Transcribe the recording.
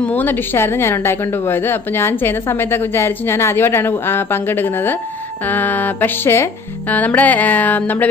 3 ഡിഷായിരുന്നു ഞാൻ ഉണ്ടാക്കിക്കൊണ്ട് പോയത്. അപ്പോൾ ഞാൻ ചെയ്യുന്ന സമയത്തൊക്കെ വിചാരിച്ചു ഞാൻ ആദ്യമായിട്ടാണ് പങ്കെടുക്കുന്നത്. പക്ഷേ നമ്മുടെ